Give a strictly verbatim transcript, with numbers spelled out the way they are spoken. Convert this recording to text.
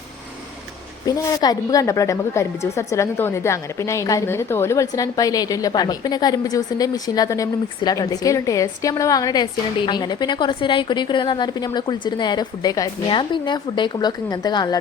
പിന്നെ അങ്ങനെ കരിമ്പ് കണ്ടപ്പോഴാണ് നമുക്ക് കരിമ്പ് ജ്യൂസ് അടിച്ചാലോന്ന് തോന്നിയത്. അങ്ങനെ പിന്നെ അതിന് കരിമ്പിന് തോല് പൊളിച്ചാണ് ഇപ്പം അതിൽ ഏറ്റവും വലിയ പണി. പിന്നെ കരിമ്പ് ജ്യൂസിന്റെ മെഷീനില്ലാത്തതുകൊണ്ട് നമ്മൾ മിക്സിയിലാട്ടോ. എന്തൊക്കെയായാലും ടേസ്റ്റ് നമ്മൾ വാങ്ങുന്ന ടേസ്റ്റ് ഉണ്ട്. അങ്ങനെ പിന്നെ കുറച്ച് നേരം ആയിക്കൂടി ഇക്കൂടി നന്നായി പിന്നെ നമ്മൾ കുളിച്ചിട്ട് നേരെ ഫുഡ് കഴിക്കായിരുന്നു. ഞാൻ പിന്നെ ഫുഡ് കഴിക്കുമ്പോഴൊക്കെ ഇങ്ങനത്തെ കാണില്ല.